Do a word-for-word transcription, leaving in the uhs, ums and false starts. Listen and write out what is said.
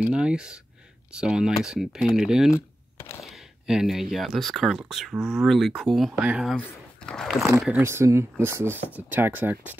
Nice. It's all nice and painted in. And uh, yeah, this car looks really cool. I have the comparison. This is the TaxAct.